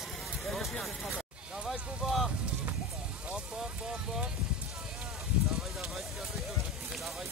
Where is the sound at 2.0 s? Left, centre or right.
Centre.